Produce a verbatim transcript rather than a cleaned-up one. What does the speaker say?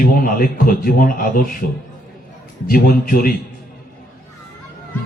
জীবন আলেখ্য, জীবন আদর্শ, জীবন চরিত।